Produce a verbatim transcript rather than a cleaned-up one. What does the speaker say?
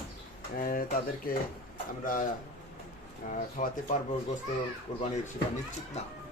আহ, তাদেরকে আমরা আহ, খাওয়াতে পারবো গোস্ত কোরবানির, সেটা নিশ্চিত না।